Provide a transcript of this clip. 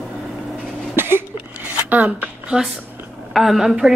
Plus, I'm pretty